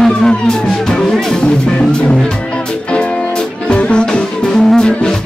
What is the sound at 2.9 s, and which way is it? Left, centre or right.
Music, left.